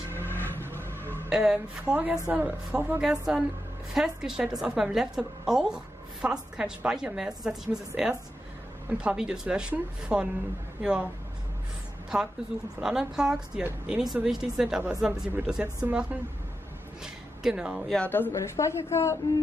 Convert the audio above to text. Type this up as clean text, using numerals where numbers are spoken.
Vorgestern, vorvorgestern festgestellt, dass auf meinem Laptop auch fast kein Speicher mehr ist. Das heißt, ich muss jetzt erst ein paar Videos löschen von, ja, Parkbesuchen von anderen Parks, die halt eh nicht so wichtig sind, aber es ist ein bisschen blöd, das jetzt zu machen. Genau, ja, da sind meine Speicherkarten.